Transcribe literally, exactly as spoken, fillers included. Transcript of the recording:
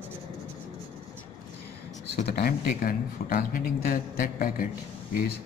So the time taken for transmitting the, that packet is